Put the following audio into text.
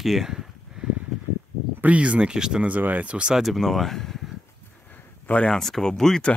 Такие признаки, что называется, усадебного дворянского быта.